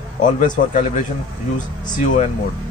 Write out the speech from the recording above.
Always for calibration use CON mode.